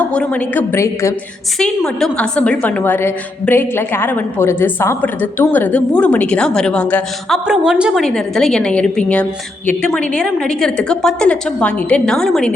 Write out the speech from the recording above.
1 மணிக்கு brake, scene மட்டும் assemble பண்ணுவார். பிரேக்கில் கேரவன் போகிறது, சாப்பிட்றது, தூங்குறது, 3 மணிக்கு தான் வருவாங்க. அப்புறம் 1.5 மணி நேரத்தில் என்னை எடுப்பீங்க. 8 மணி நேரம் நடிக்கிறதுக்கு 10 லட்சம் வாங்கிட்டு 4 மணி.